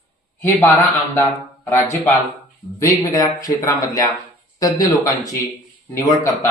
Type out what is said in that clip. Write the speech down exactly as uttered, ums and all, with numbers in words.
हे बारा आमदार राज्यपाल वेगवेगळ्या क्षेत्रामधल्या तज्ज्ञ लोकांची निवड करतात.